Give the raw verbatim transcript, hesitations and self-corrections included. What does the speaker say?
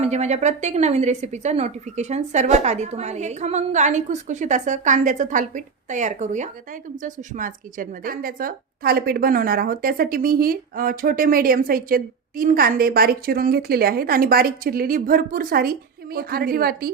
म्हणजे माझ्या प्रत्येक नवीन रेसिपीचं नोटिफिकेशन सर्वात आधी तुम्हाला येईल. खमंग आणि खुसखुशीत असं कांद्याचं थालपीठ तयार करूया. स्वागत आहे तुमचं सुषमाज किचनमध्ये. कांद्याचं थालपीठ बनवणार आहोत. त्यासाठी मी ही छोटे मीडियम साईजचे तीन कांदे बारीक चिरून घेतलेले आहेत आणि बारीक चिरलेली भरपूर सारी मी अर्धी वाटी.